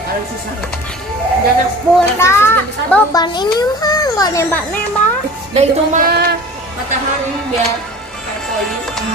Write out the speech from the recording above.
Susah. Bunda, beban ini mah nggak nembak-nembak. Dan itu mah matahari biar kayak poin.